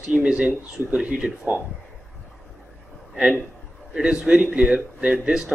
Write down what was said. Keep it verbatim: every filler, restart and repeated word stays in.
Steam is in superheated form, and it is very clear that this